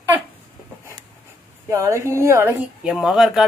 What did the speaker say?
என் அழகி அழகி என் மகன் இருக்கா.